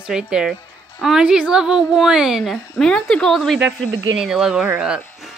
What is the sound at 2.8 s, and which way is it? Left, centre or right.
Speech, centre.